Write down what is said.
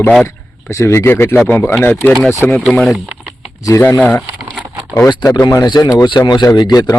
12, પછી વીઘે કેટલા પંપ. અને અત્યારના સમય પ્રમાણે જીરાના અવસ્થા પ્રમાણે છે ને ઓછામાં ઓછા વીઘે 3.